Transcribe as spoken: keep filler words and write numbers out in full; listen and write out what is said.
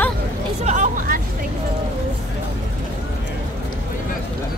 Ist aber auch ein anstrengender Beruf.